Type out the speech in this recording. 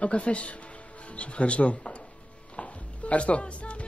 Ο καφές σου. Σε ευχαριστώ. Ευχαριστώ.